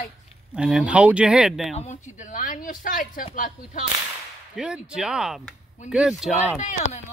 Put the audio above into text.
And then hold your head down. I want you to line your sights up like we talked. Good job. When you slow down and